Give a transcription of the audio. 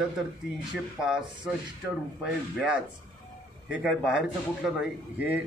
तर 365 रुपये व्याज, हे काही बाहेरचं कुठलं नाही, हे.